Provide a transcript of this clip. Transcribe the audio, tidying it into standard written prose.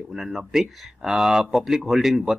89, public holding.